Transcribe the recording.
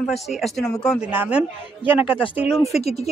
Αστυνομικών δυνάμεων για να καταστήλουν φοιτητική.